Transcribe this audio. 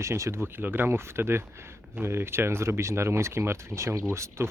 62 kg. Wtedy chciałem zrobić na rumuńskim martwym ciągu.